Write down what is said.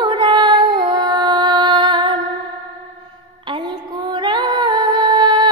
কোরআন, আল কোরআন।